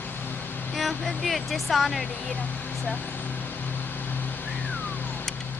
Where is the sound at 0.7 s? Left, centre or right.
Centre.